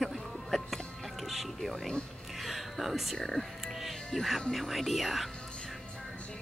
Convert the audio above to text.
Like, what the heck is she doing? Oh, sir, you have no idea.